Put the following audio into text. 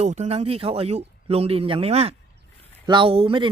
ทั้งๆที่เขาอายุลงดินยังไม่มาก เราไม่ได้